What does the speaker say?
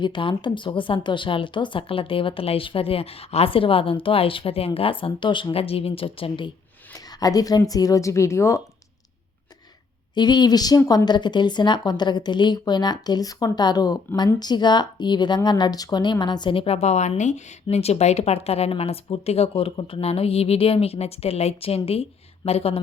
జీవితాంతం సుఖ సంతోషాలతో సకల దేవతల ఐశ్వర్య ఆశీర్వాదంతో ఐశ్వర్యంగా సంతోషంగా జీవించవచ్చండి. అది ఫ్రెండ్స్ ఈరోజు వీడియో. ఈ విషయం కొందరికి తెలిసినా కొందరికి తెలియకపోయినా తెలుసుకుంటారు. మంచిగా ఈ విధంగా నడుచుకొని మనం శని ప్రభావాన్ని నుంచి బయటపడతారని మనస్ఫూర్తిగా కోరుకుంటున్నాను. ఈ వీడియో మీకు నచ్చితే లైక్ చేయండి. మరి కొంత.